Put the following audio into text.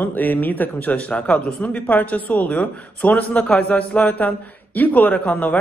Milli takım çalıştıran kadrosunun bir parçası oluyor. Sonrasında Kaiserslautern ilk olarak Hannover.